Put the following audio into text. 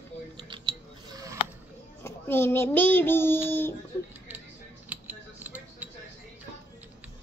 Nene baby.